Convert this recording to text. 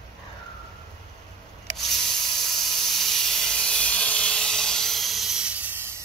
(no speech)